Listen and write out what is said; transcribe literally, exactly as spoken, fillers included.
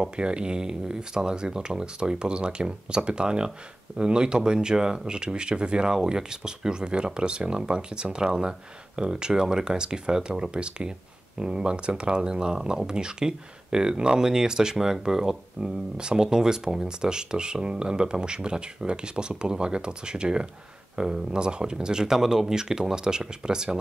Europie i w Stanach Zjednoczonych stoi pod znakiem zapytania. No i to będzie rzeczywiście wywierało, w jakiś sposób już wywiera presję na banki centralne, czy amerykański Fed, Europejski Bank Centralny na, na obniżki. No a my nie jesteśmy jakby od, samotną wyspą, więc też, też N B P musi brać w jakiś sposób pod uwagę to, co się dzieje na Zachodzie. Więc jeżeli tam będą obniżki, to u nas też jakaś presja na